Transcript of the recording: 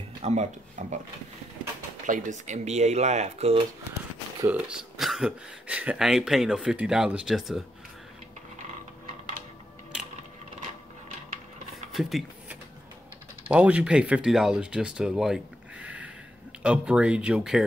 I'm about to play this NBA Live, cuz I ain't paying no $50 just to 50. Why would you pay $50 just to like upgrade your character?